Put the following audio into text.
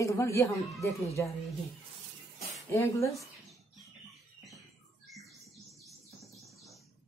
ये हम देखने जा रहे हैं। एंगल्स।